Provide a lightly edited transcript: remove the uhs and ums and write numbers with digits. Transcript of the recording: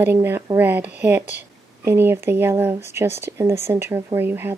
Letting that red hit any of the yellows just in the center of where you had.